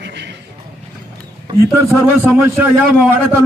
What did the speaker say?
इतर सर्व समस्या या वाडा तालुक्यात.